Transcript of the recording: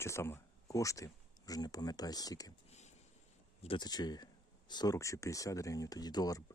Чи саме кошти, вже не пам'ятаю скільки. Здається, чи 40 чи 50 гривень, тоді долар.